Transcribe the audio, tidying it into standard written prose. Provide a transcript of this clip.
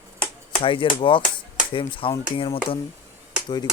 সাইজের box, same sound কিংয়ের মতন তৈরি।